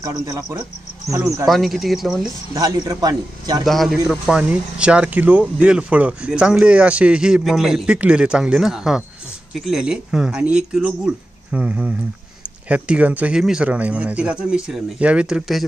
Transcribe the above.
काढून त्याला परत हलवून काढायचं. पाणी किती घेतलं म्हणले? 10 लिटर पाणी, 4 10 लिटर पाणी, 4 किलो बेलफळं. चांगले असे ही म्हणजे पिकलेले चांगले ना? हा, पिकलेले. आणि 1 किलो गुळ. ह्या तिघांचं हे मिश्रण आहे म्हणायचं. तिघाचं मिश्रण आहे. या व्यतिरिक्त ह्याच्यात.